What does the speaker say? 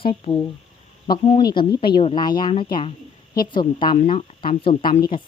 ใส่ปู บักฮุ่งนี่ก็มีประโยชน์หลายอย่างเนาะจ้ะเฮ็ดส้มตำเนาะตำส้มตำนี่ก็